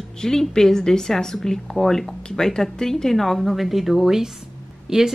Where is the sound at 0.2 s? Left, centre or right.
Centre.